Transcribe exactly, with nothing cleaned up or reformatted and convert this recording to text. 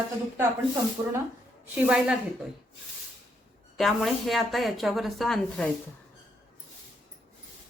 आता दुपटा आपण संपूर्ण शिवायला घेतोय, त्यामुळे हे आता याच्यावर असं अंथरायचं.